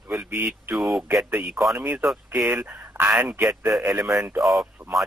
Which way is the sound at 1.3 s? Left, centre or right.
Right.